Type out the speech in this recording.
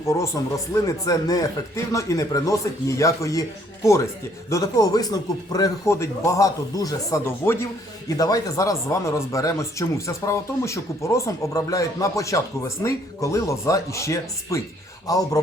Купоросом рослини це неефективно і не приносить ніякої користі. До такого висновку приходить багато дуже садоводів. І давайте зараз з вами розберемось, чому. Вся справа в тому, що купоросом обробляють на початку весни, коли лоза іще спить. А